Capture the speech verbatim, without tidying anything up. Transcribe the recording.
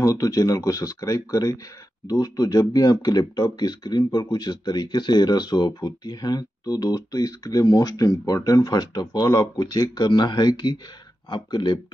हो तो चैनल को सब्सक्राइब करें। दोस्तों जब भी आपके लैपटॉप की स्क्रीन पर कुछ इस तरीके से error show up होती है तो दोस्तों इसके लिए most important first of all आपको चेक करना है कि आपके लैपटॉप।